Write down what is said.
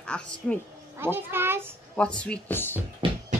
Asked me. What is that? What sweets?